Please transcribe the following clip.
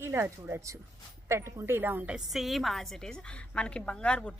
ఇలా చూడొచ్చు, పెట్టుకుంటే ఇలా ఉంటాయి. Same as it is మనకి బంగారు బుట్ట.